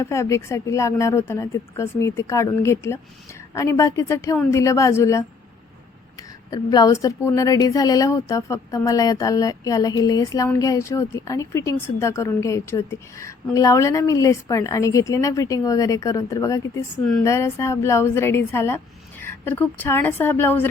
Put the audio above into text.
फॅब्रिकसाठी लागणार होतं ना तितकंच मी इथे काढून घेतलं आणि बाकीचं ठेवून दिलं बाजूला. तर ब्लाऊज तर पूर्ण रेडी झालेला होता, फक्त मला याला ही लेस लावून घ्यायची होती आणि फिटिंगसुद्धा करून घ्यायची होती. मग लावलं ना मी लेस पण आणि घेतली ना फिटिंग वगैरे करून. तर बघा किती सुंदर असा हा ब्लाऊज रेडी झाला. तर खूप छान असा हा ब्लाऊज.